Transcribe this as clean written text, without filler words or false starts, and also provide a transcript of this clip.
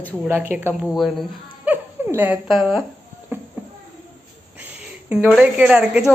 ചൂടാക്കി വെക്കാൻ പോവാണ്. ലേത്താവാ എന്നോടൊക്കെയാണ് അരക്ക്.